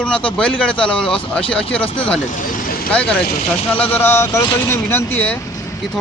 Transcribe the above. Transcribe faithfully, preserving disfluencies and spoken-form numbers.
आता बैलगाड्या चालवलं असे असे रस्ते झाले. काय करायचं? शासनाला जरा कळकळीने विनंती आहे की.